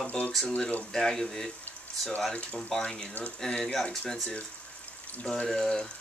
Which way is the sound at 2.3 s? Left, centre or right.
Left.